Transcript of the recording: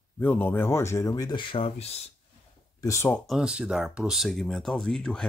Meu nome é Rogério Almeida Chaves. Pessoal, antes de dar prosseguimento ao vídeo,